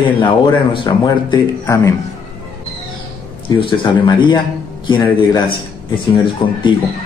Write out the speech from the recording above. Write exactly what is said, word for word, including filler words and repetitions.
Y en la hora de nuestra muerte. Amén. Dios te salve María, llena eres de gracia, el Señor es contigo.